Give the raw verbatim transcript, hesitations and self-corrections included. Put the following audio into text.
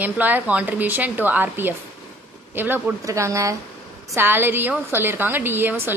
Employer contribution to R P F எவ்வளோ கொடுத்துருக்காங்க? சேலரியும் சொல்லியிருக்காங்க, டிஏவும் சொல்லி.